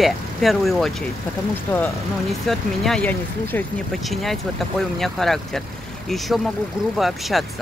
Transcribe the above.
В первую очередь, потому что, ну, несет меня, я не слушаюсь, не подчиняюсь, вот такой у меня характер. Еще могу грубо общаться.